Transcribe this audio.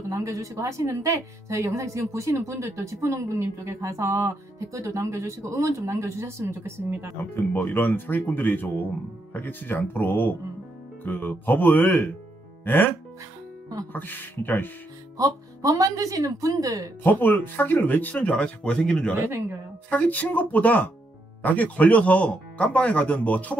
남겨주시고 하시는데 저희 영상 지금 보시는 분들도 지포농부님 쪽에 가서 댓글도 남겨주시고 응원 좀 남겨주셨으면 좋겠습니다. 아무튼 뭐 이런 사기꾼들이 좀 활개치지 않도록 그 법을, 예? 진짜 법 만드시는 분들 법을 사기를 왜 치는 줄 알아요? 자꾸 왜 생기는 줄 알아요? 왜 생겨요? 사기 친 것보다 나중에 걸려서 깜빵에 가든 뭐 처벌.